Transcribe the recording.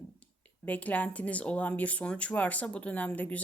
Beklentiniz olan bir sonuç varsa bu dönemde güzel.